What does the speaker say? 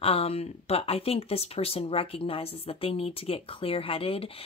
But I think this person recognizes that they need to get clear-headed.